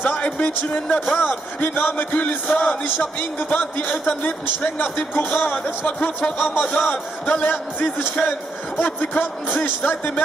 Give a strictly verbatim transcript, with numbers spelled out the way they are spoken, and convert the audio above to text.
Sah ein Mädchen in der Bahn, ihr Name Gülistan. Ich hab ihn gewarnt, die Eltern lebten streng nach dem Koran. Es war kurz vor Ramadan, da lernten sie sich kennen. Und sie konnten sich seit dem